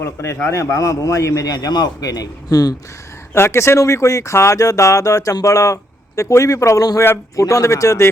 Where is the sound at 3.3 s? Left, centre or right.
Left.